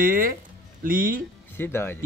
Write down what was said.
Felicidade.